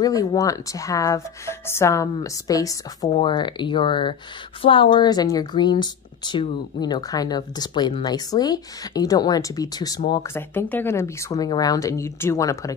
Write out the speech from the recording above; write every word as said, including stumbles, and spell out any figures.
Really want to have some space for your flowers and your greens to, you know, kind of display nicely. And you don't want it to be too small because I think they're gonna be swimming around and you do wanna put a